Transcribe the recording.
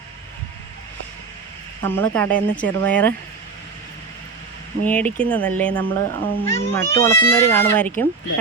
നമ്മൾ കടയിൽ നിന്ന് ചെറുപയർ മേടിക്കുന്നതല്ലേ, നമ്മൾ നട്ടു വളർത്തുന്നവർ കാണുമായിരിക്കും.